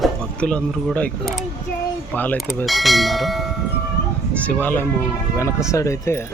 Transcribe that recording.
భక్తులందరూ కూడా ఇక్కడ పాలైతే వేస్తూ ఉన్నారు. శివాలయము వెనక సైడ్ అయితే.